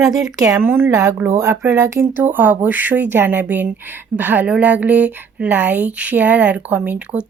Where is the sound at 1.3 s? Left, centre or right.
Right.